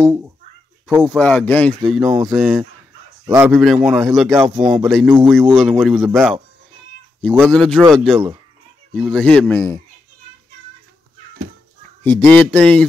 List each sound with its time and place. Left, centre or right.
0.0 s speech: centre
0.8 s a man's voice: centre
4.4 s speech: centre
4.7 s a man's voice: centre
12.0 s a man's voice: centre